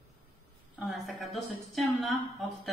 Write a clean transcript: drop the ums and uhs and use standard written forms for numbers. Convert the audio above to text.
Ona jest taka dosyć ciemna od